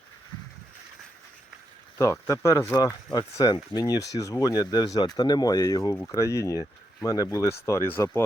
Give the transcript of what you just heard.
Так, тепер за акцент. Мені всі дзвонять, де взяти. Та немає його в Україні. У мене були старі запаси.